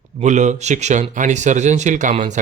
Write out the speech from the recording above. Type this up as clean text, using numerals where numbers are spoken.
मुलं शिक्षण आणि सर्जनशील कामांसाठी.